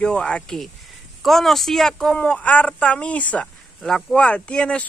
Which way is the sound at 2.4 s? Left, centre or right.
Left.